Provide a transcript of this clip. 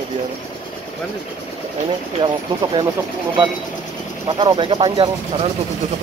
Dia. Nah, ini yang tusuk ya, nusuk beban. Maka robeknya panjang karena tusuk-tusuk.